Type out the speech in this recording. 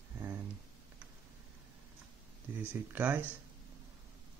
And this is it guys.